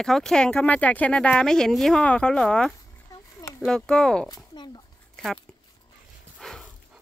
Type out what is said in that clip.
เขาแข่งเขามาจากแคนาดาไม่เห็นยี่ห้อเขาเหรอ โลโก้ แมนบอก ครับ